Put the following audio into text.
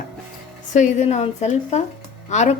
So ಇದನ್ನು ಒಂದು ಸ್ವಲ್ಪ ಆರೋ.